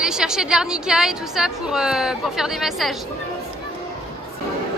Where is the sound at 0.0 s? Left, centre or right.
Centre.